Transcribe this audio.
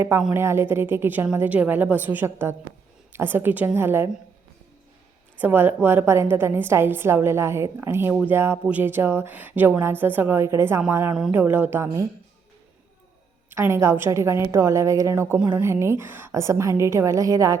पाहुणे आले तरी ते किचनमध्ये जेवायला बसू शकतात, असं किचन झालं आहे. असं वरपर्यंत त्यांनी स्टाईल्स लावलेलं आहेत. आणि हे उद्या पूजेचं जेवणाचं सगळं इकडे सामान आणून ठेवलं होतं आम्ही. आणि गावच्या ठिकाणी ट्रॉल्या वगैरे नको म्हणून ह्यांनी असं भांडी ठेवायला हे रॅक.